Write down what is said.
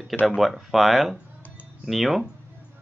Kita buat file, new.